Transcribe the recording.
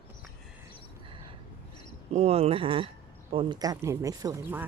ม่วงนะคะปนกันเห็นไหมสวยมาก